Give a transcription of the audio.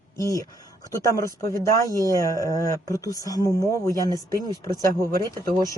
І хто там розповідає про ту саму мову, я не спинюсь про це говорити, того що.